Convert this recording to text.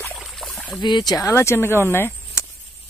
అవి చాలా చిన్నగా ఉన్నాయి.